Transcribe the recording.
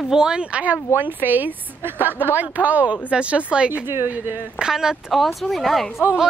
I have one face, one pose that's just like You do. Kind of, oh, that's really nice. Oh,